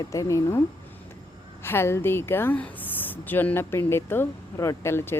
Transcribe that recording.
అయితే నేను హెల్దీగా జొన్న పిండితో రొట్టెలు.